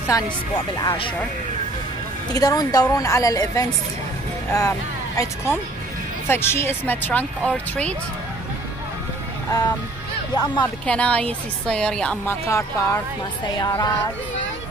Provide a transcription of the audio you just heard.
ثاني أسبوع بالعاشر. تقدرون تدورون على ال events عندكم فد شيء اسمه trunk or treat، يا اما بكنايس يصير، يا اما car park مع سيارات.